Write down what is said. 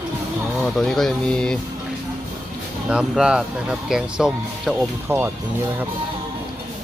อ๋อตัวนี้ก็จะมี น้ำราดนะครับ แกงส้มชะอมทอดอย่างนี้นะครับ